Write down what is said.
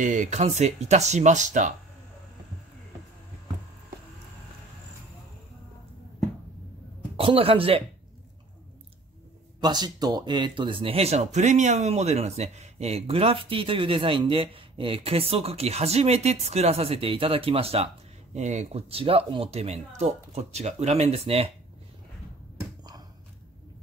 完成いたしました。こんな感じで、バシッと、ですね、弊社のプレミアムモデルのですね、グラフィティというデザインで、結束機初めて作らさせていただきました。こっちが表面と、こっちが裏面ですね。